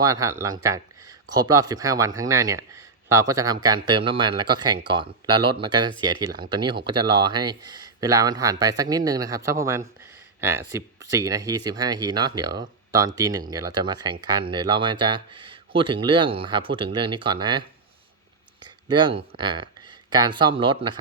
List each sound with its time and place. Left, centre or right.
0.0 s speech: centre
18.6 s speech: centre